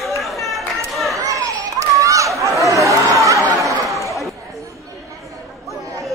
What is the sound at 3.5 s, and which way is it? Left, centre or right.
Chatter, right.